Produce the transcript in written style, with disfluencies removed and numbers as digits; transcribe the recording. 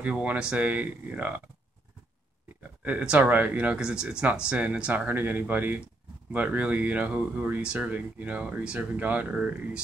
People want to say, you know, it's all right, you know, because it's not sin, it's not hurting anybody. But really, you know, who are you serving? You know, are you serving God or are you